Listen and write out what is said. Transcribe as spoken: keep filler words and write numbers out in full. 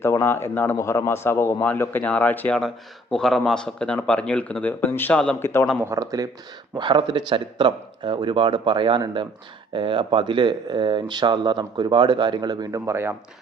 ഇത്തവണ എന്നാണ് മുഹറം മാസാവ? ഒമാനിലൊക്കെ ഞായറാഴ്ചയാണ് മുഹറം മാസമൊക്കെ എന്നാണ് പറഞ്ഞു കേൾക്കുന്നത്. അപ്പോൾ ഇൻഷാ അല്ലാഹ് നമുക്ക് ഇത്തവണ മുഹറത്തിൽ മുഹറത്തിന്റെ ചരിത്രം ഒരുപാട് പറയാനുണ്ട്. അപ്പോൾ അതിൽ ഇൻഷാ അല്ലാഹ് നമുക്ക് ഒരുപാട് കാര്യങ്ങൾ വീണ്ടും പറയാം.